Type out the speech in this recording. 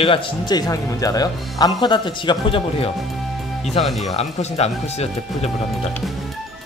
얘가 진짜 이상한 게 뭔지 알아요? 암컷한테 지가 포접을 해요. 이상한 이에요. 암컷인데 암컷한테 포접을 합니다.